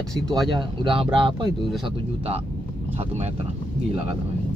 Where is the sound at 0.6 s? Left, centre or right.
Right.